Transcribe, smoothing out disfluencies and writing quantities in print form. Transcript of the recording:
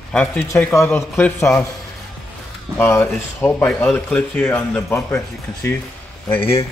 After you take all those clips off, it's held by other clips here on the bumper, as you can see right here.